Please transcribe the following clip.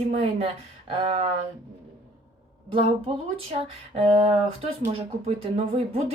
Сімейне благополуччя, хтось може купити новий будинок.